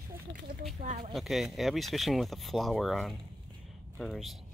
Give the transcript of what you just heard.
Okay, Abby's fishing with a flower on hers.